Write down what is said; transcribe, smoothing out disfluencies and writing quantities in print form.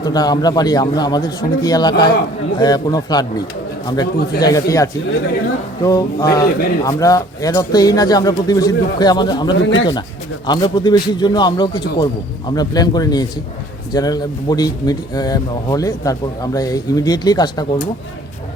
যতটা আমরা পারি, আমরা আমাদের সমিতি এলাকায় কোনো ফ্লাড নেই, আমরা একটু উঁচু জায়গাতেই আছি। তো আমরা এর অর্থ এই না যে আমরা প্রতিবেশীর দুঃখে আমরা দুঃখিত না, আমরা প্রতিবেশীর জন্য আমরাও কিছু করব। আমরা প্ল্যান করে নিয়েছি, general body meeting হলে তারপর আমরা ইমিডিয়েটলি কাজটা করব।